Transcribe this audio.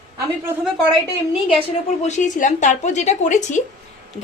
আমি প্রথমে কড়াইটা এমনি গ্যাসের ওপর বসিয়েছিলাম, তারপর যেটা করেছি,